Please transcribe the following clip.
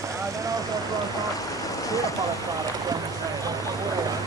Ne nousee tuolta Sirpalesaaret.